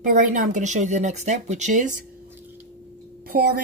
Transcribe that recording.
But right now I'm going to show you the next step, which is pouring.